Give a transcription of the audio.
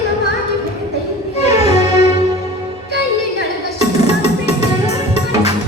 ಬಿಟ್ಟೈತಿ. ಕಣ್ಣಿನೊಳಗ.